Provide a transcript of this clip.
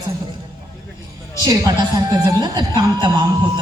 होतं. शिळपाटासारखं जगलं तर काम तमाम होतं.